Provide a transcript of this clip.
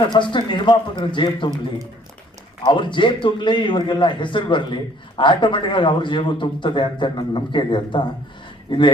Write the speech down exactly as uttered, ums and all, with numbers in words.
First ನಿರ್ಮಾಪಕರ ಜೇಬ್ ತುಂಬಲಿ, ಅವ್ರ ಜೇಬ್ ತುಂಬಲಿ, ಇವ್ರಿಗೆಲ್ಲ ಹೆಸರು ಬರಲಿ, ಆಟೋಮೆಟಿಕ್ ಆಗಿ ಅವ್ರ ಜೇಬು ತುಂಬುತ್ತದೆ ಅಂತ ನನ್ನ ನಂಬಿಕೆ ಇದೆ ಅಂತ. ಇನ್ನು.